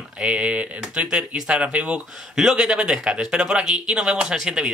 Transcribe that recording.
En Twitter, Instagram, Facebook, lo que te apetezca. Te espero por aquí y nos vemos en el siguiente vídeo.